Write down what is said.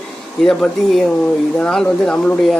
இதை பற்றி இதனால் வந்து நம்மளுடைய.